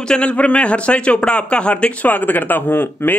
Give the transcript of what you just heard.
Channel पर मैं हरसहाय चोपड़ा आपका हार्दिक स्वागत करता हूं। मेरे।